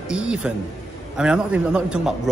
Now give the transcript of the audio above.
Even, I mean, I'm not even talking about